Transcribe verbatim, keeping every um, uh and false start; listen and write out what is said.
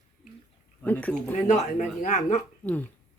มันคือ แม่น้อยมันสิงามเนาะ อืม